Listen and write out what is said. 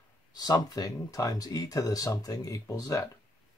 Something times e to the something equals z.